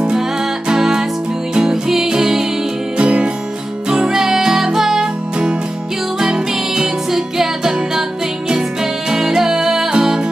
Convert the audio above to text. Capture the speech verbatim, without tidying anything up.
My eyes feel you here forever. You and me together, nothing is better.